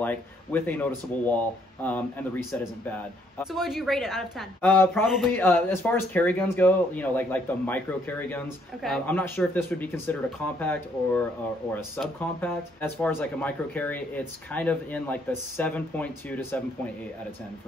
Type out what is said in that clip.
Like with a noticeable wall, and the reset isn't bad. So what would you rate it out of 10? Probably, as far as carry guns go, you know, like the micro carry guns. Okay. I'm not sure if this would be considered a compact or a subcompact. As far as like a micro carry, it's kind of in like the 7.2 to 7.8 out of 10.